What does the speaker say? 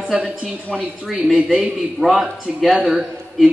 17:23, may they be brought together in